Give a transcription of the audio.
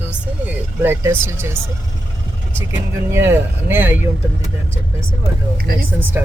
చూసి బ్లడ్ టెస్ట్లు చేసి చికెన్ గున్యానే అయ్యి ఉంటుంది ఇది అని చెప్పేసి వాళ్ళు మెడిసిన్ స్టార్ట్.